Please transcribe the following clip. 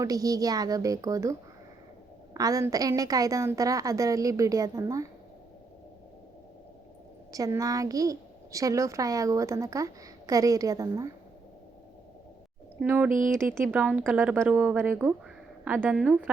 ನೋಡಿ, ಹೀಗೆ ಆಗಬೇಕು ಅದು. ಆದಂಥ ಎಣ್ಣೆ ಕಾಯ್ದ ನಂತರ ಅದರಲ್ಲಿ ಬಿಡಿ ಅದನ್ನು. ಚೆನ್ನಾಗಿ ಶೆಲ್ಲೋ ಫ್ರೈ ಆಗುವ ತನಕ ಕರೀರಿ ಅದನ್ನು. ನೋಡಿ, ಈ ರೀತಿ ಬ್ರೌನ್ ಕಲರ್ ಬರುವವರೆಗೂ ಅದನ್ನು.